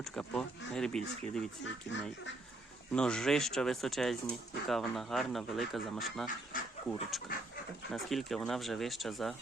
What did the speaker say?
По гербільськи, дивіться, які в неї ножища височезні, яка вона гарна, велика, замашна курочка. Наскільки вона вже вища за